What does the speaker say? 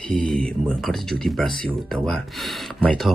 ที่เมืองเขาจะอยู่ที่บราซิล แต่ว่า ไมทอ